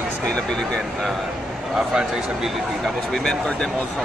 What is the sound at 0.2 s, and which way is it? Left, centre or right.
Speech, centre.